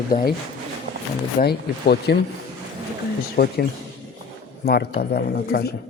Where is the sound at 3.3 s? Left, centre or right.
Left.